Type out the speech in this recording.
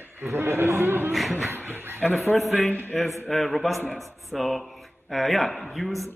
And the fourth thing is robustness. So yeah, use